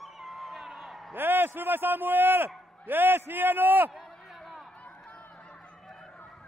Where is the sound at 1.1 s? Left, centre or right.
Right.